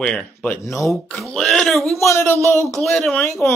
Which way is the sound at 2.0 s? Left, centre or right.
Left.